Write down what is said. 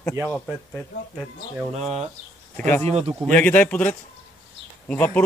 Ява 555 е она. Така. Тази има документ. Я ги дай подред. Това първо.